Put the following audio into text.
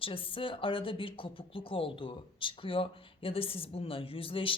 Açıkçası arada bir kopukluk olduğu çıkıyor ya da siz bununla yüzleştiniz.